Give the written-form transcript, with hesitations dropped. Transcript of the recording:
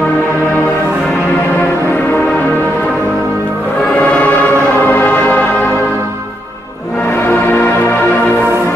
(no speech)